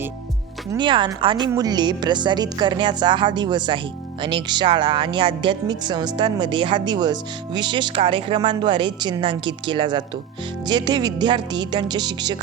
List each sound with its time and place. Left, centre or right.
0.7 s a woman's voice: centre